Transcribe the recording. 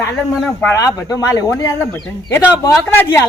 ચાલે મને આ બધો માલ એવો નહીં આલે ભજન. એ તો બકરા જ.